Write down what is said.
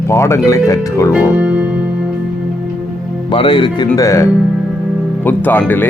பாடங்களை கற்றுக்கொள்வோம். வர இருக்கின்ற புத்தாண்டிலே.